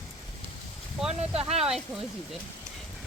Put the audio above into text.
Phone તો હા આંખો વધી જાય.